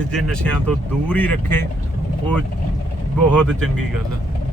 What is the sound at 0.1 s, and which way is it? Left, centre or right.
Speech, centre.